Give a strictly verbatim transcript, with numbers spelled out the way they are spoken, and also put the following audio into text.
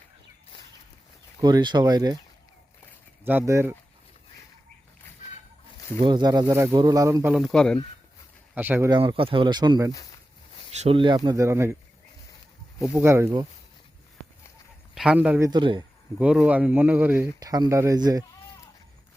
করি সবাইরে, যাদের যারা যারা গরু লালন পালন করেন, আশা করি আমার কথাগুলো শুনবেন, শুনলে আপনাদের অনেক উপকার হইব। ঠান্ডার ভিতরে গরু, আমি মনে করি ঠান্ডার এই যে।